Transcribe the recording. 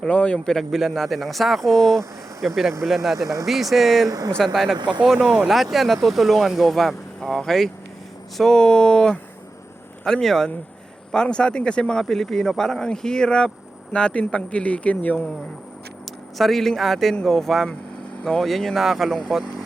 Ano, yung pinagbilan natin ng sako, yung pinagbilan natin ng diesel, kung saan tayo nagpakono, lahat yan natutulungan, GoFam. Okay? So, alam niyo yun, parang sa atin kasi mga Pilipino, parang ang hirap natin tangkilikin yung sariling atin, GoFam. No, yan yung nakakalungkot.